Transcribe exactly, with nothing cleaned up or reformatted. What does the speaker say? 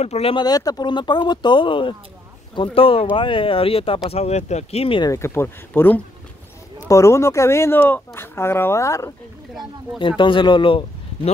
El problema de esta, por una pagamos todo. Con todo, va. Eh, ahorita está pasando este aquí, mire, que por, por un por uno que vino a grabar, entonces lo, lo, no.